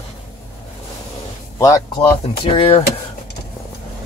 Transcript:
Black cloth interior.